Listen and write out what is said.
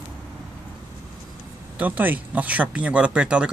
Então tá aí, nossa chapinha agora apertada.